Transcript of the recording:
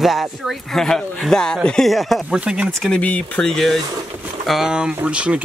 That. Straight from Italy. That, yeah. We're thinking it's going to be pretty good. We're just going to